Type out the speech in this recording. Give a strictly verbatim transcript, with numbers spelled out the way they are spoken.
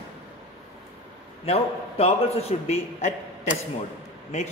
Now toggle switch should be at test mode. Make